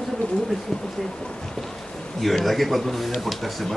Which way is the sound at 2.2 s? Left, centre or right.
Centre.